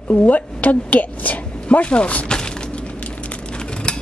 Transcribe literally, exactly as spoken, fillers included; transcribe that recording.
What to get? Marshmallows.